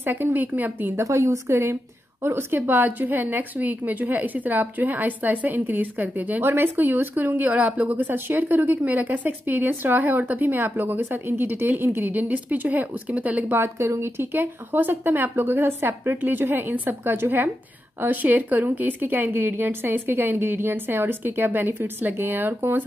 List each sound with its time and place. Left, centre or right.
0.0 s speech: right
0.9 s a woman's voice: right
13.5 s speech: right